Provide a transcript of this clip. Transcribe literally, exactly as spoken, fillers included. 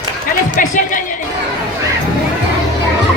നല്ല സ്പെഷ്യൽ കയ്യടി.